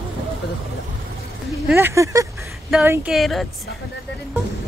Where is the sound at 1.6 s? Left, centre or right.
Centre.